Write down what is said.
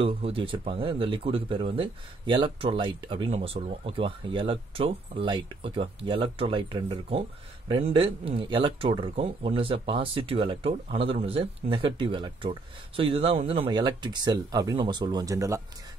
ஊற்றி வச்சிருப்பாங்க. இந்த லிக்விடுக்கு பேர் வந்து எலக்ட்ரோலைட் அப்படின்னு நம்ம சொல்லுவோம். ஓகேவா? எலக்ட்ரோலைட். ஓகேவா? எலக்ட்ரோலைட் ரெண்டு இருக்கும், ரெண்டு எலக்ட்ரோடு இருக்கும். ஒன்று is a positive electrode, another one is a negative electrode. So இதுதான் வந்து நம்ம எலக்ட்ரிக் செல் அப்படின்னு நம்ம சொல்லுவோம் ஜென்ரலாக.